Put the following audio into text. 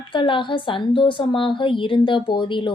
நாட்களாக சந்தோஷமாக இருந்த போதிலும்.